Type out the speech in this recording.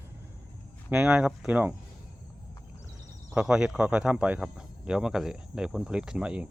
ง่ายๆครับพี่น้อง ค่อยๆเฮ็ดค่อยๆทำไปครับ เดี๋ยวมันก็สิได้ผลผลิตขึ้นมาเอง